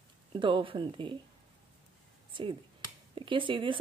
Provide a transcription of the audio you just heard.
2 फंदे सीधे। देखिए सीधी।